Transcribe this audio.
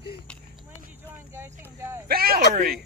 When did you join Go Team Go? Valerie!